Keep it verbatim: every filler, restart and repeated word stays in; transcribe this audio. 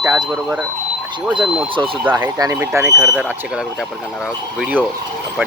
त्याचबरोबर शिवजन्मोत्सवसुद्धा आहे. त्यानिमित्ताने खरं तर आजची कलाकृती आपण करणार आहोत. व्हिडिओ आपण.